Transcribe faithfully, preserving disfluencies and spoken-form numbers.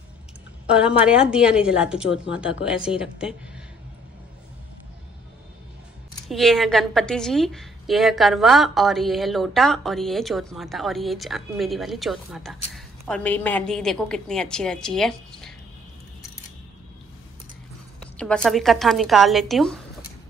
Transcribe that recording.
और हमारे यहाँ दिया नहीं जलाते चौथ माता को, ऐसे ही रखते हैं। ये है गणपति जी, ये है करवा और ये है लोटा और ये है चौथ माता और ये मेरी वाली चौथ माता। और मेरी मेहंदी देखो कितनी अच्छी रची है। तो बस अभी कत्था निकाल लेती हूँ।